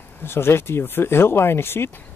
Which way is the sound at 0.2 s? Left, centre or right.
Left.